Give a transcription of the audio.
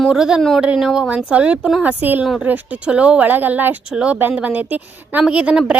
ಮುರಿದ ನೋಡ್ರಿ ನೀವು, ಒಂದು ಸ್ವಲ್ಪನೂ ಹಸಿ ಇಲ್ಲ ನೋಡ್ರಿ. ಎಷ್ಟು ಚಲೋ ಒಳಗೆಲ್ಲ ಎಷ್ಟು ಚಲೋ ಬೆಂದು ಬಂದೈತಿ. ನಮಗೆ ಇದನ್ನು.